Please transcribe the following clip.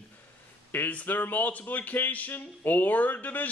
Is there multiplication or division?